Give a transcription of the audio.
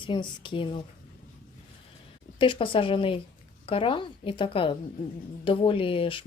Він скинув. Теж посаджений кора і така доволі.